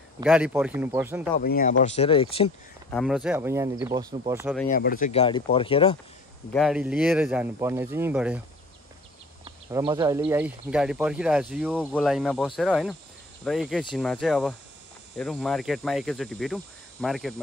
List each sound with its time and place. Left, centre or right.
0.2 s speech: centre
1.3 s speech: left
2.9 s speech: centre
4.6 s speech: left
6.5 s speech: centre
9.4 s speech: centre